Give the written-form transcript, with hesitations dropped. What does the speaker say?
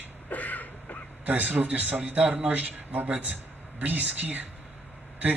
To jest również solidarność wobec bliskich tych,